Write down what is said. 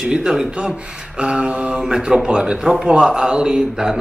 Videli to. Metropola je metropola, ali danas